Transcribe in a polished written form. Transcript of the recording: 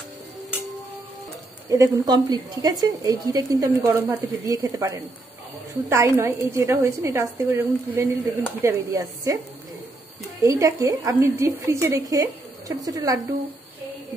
এ দেখুন কমপ্লিট, ঠিক আছে। এই ঘিটা কিন্তু আপনি গরম ভাতে দিয়ে খেতে পারেন। শুধু তাই নয়, এই যেটা হয়েছে না, এটা আস্তে করে এরকম তুলে নিলে দেখবেন ঘিটা বেরিয়ে আসছে। এইটাকে আপনি ডিপ ফ্রিজে রেখে ছোট ছোট লাড্ডু।